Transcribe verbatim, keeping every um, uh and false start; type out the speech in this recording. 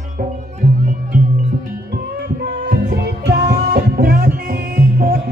Cerita.